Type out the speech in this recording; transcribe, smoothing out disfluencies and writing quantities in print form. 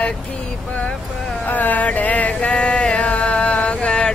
पड़ गया।